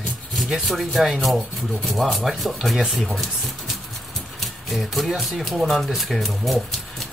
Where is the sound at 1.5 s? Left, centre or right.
Centre.